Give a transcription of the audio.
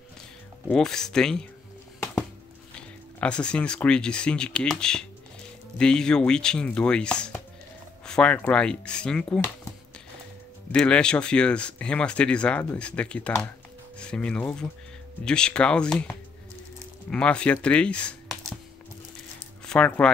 Wolfenstein, Assassin's Creed Syndicate, The Evil Within 2, Far Cry 5, The Last of Us remasterizado, esse daqui tá semi-novo, Just Cause, Mafia 3, Far Cry.